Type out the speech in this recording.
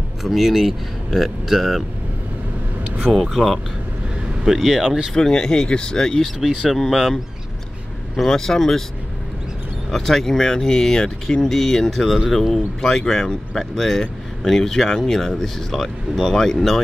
From uni at 4 o'clock. But yeah, I'm just filming it here because it used to be some, when my son was, I was taking him around here, you know, to kindy and to the little playground back there when he was young. You know, this is like the late